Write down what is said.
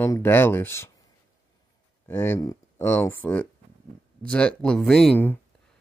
Dallas. And for Zach LaVine,